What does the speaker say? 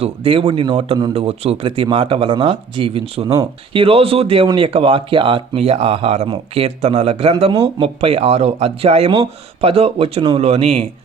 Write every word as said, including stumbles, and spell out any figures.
దేవుని నోట నుండి వచ్చు ప్రతి మాట వలన జీవించును. ఈరోజు దేవుని యొక్క వాక్య ఆత్మీయ ఆహారము కీర్తనల గ్రంథము ముప్పై ఆరో అధ్యాయము పదో వచనంలోని.